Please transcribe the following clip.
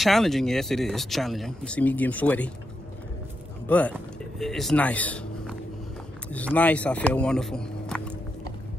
Challenging, yes, it is challenging. You see me getting sweaty, but it's nice. It's nice. I feel wonderful.